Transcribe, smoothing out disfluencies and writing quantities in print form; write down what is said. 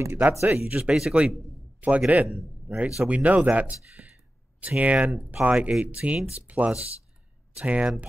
That's it. You just basically plug it in, right? So we know that tan pi 18ths plus tan pi